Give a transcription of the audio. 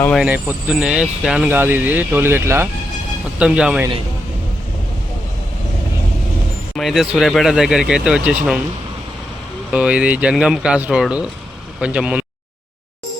Jam అయినాయి పొద్దున్నే. Scan కాదు ఇది, టోల్ గేట్ల మొత్తం జామ్ అయినాయి. అయితే సూర్యాపేట దగ్గరికి అయితే వచ్చేసినాం. సో ఇది జనగాం క్రాస్ రోడ్ కొంచెం ముందు.